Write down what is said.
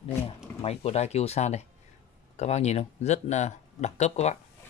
Đây là máy của Daikyosan đây. Các bác nhìn không? Rất là đẳng cấp các bác.